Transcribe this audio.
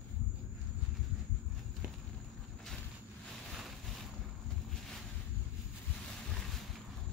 (no speech)